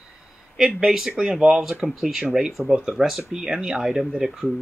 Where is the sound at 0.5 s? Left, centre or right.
Centre.